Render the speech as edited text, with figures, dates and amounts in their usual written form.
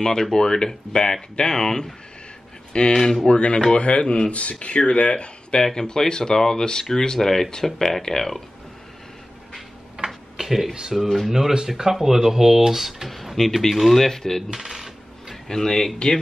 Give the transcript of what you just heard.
Motherboard back down, and we're gonna go ahead and secure that back in place with all the screws that I took back out. Okay, so noticed a couple of the holes need to be lifted, and they give